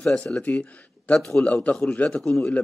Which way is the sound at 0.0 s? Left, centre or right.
Centre.